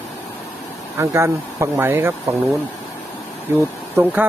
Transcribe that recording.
อังการผักไหมครับฝั่งนู้น อยู่ตรงข้าม